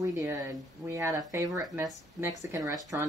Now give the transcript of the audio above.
We did. We had a favorite Mexican restaurant.